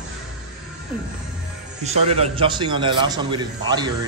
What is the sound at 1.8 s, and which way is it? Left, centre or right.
A man's voice, centre.